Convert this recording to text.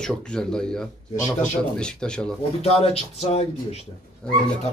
Çok güzel dayı ya. Bana fakat Beşiktaş alalı. Beşiktaş alalı. O bir tane çıktı sana gidiyor işte. Öyle.